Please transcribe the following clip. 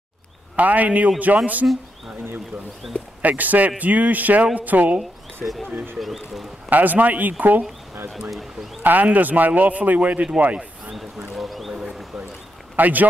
I, Neil Johnson, I, Neil Johnson, accept you, Cheryl Toal, accept you, Cheryl Toal, as my equal, as my equal, and as my lawfully wedded wife. And as my lawfully wedded wife. I join.